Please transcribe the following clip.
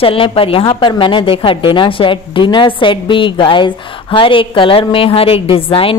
चलने पर यहाँ पर मैंने देखा dinner set. Dinner set भी गाइस हर एक कलर में, हर एक डिज़ाइन।